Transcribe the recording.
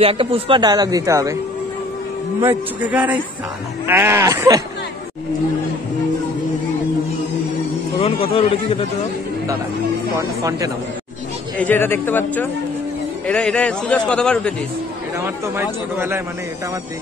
একটা পুষ্পার ডায়লগ দিতে হবে। मैं झुकेगा नहीं साला। রোহন কতবার উঠেছি যেটা তো? দাদা ফ্রন্টে নামো। এই যে এটা দেখতে পাচ্ছ, এটা এটা সুজাস কতবার উঠেছিস? এটা আমার তো ভাই ছোটবেলায়, মানে এটা আমার।